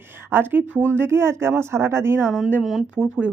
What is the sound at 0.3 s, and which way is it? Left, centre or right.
Speech, right.